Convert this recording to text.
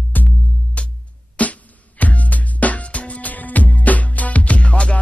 (no speech)